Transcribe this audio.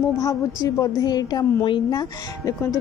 ମୁଁ ଭାବୁଛି ବୋଧେ ଏଇଟା ମଇନା। ଦେଖନ୍ତୁ।